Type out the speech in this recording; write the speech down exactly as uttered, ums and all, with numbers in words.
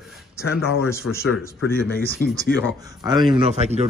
ten dollars for a shirt is a pretty amazing deal. I don't even know if I can go